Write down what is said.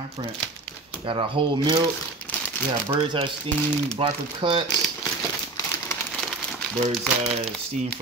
Print. Got our whole milk. We have Bird's Eye steamed broccoli cuts. Bird's Eye steamed.